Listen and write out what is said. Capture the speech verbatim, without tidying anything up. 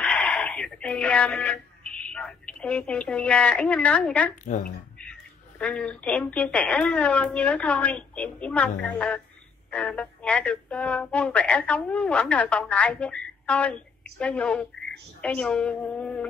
Thì um, thì thì thì à, ý em nói gì đó. À. Ừ, thì em chia sẻ như đó thôi, thì em chỉ mong Ừ. là, là à, ba mẹ được uh, vui vẻ sống quãng đời còn lại thôi, cho dù cho dù.